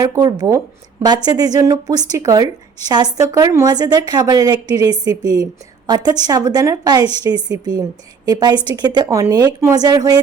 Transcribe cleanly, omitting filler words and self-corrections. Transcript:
করব বাচ্চাদের জন্য পুষ্টিকর, স্বাস্থ্যকর, মজাদার খাবারের একটি রেসিপি, অর্থাৎ সাবুদানার পায়েস রেসিপি। এই পায়েসটি খেতে অনেক মজার হয়ে।